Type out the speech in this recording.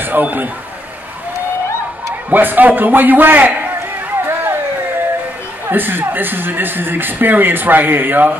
Oakland. West Oakland, where you at? This is experience right here, y'all.